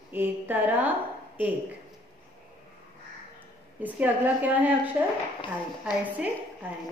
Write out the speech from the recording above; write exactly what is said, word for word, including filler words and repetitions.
एक तारा एक। इसके अगला क्या है अक्षर? आई। आई से।